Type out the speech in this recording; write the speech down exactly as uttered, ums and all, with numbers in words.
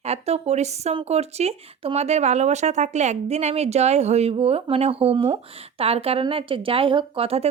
এত পরিশ্রম করছি, তোমাদের ভালোবাসা থাকলে একদিন আমি জয় হইব, মানে হমু। তার কারণে যাই হোক, কথাতে।